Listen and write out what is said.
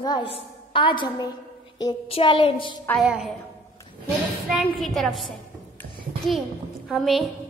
Guys, आज हमें एक चैलेंज आया है मेरे फ्रेंड की तरफ से कि हमें।